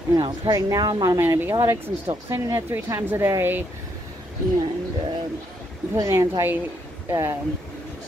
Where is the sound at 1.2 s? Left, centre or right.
Right.